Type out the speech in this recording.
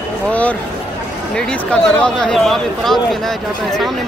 और लेडीज़ का दरवाज़ा है, बाब फ़रात कहलाया जाता है। सामने।